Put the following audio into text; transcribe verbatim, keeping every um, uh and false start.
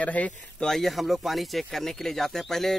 रहे। तो आइए हम लोग पानी चेक करने के लिए जाते हैं। पहले।